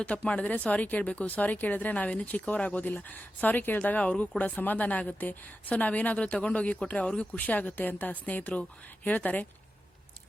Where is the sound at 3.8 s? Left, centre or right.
Left.